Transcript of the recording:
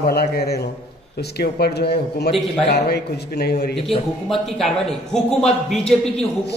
भला कह रहे हो, तो उसके ऊपर जो है हुकूमत की कार्रवाई कुछ भी नहीं हो रही है। देखिए, हुकूमत की कार्रवाई नहीं, हुकूमत बीजेपी की।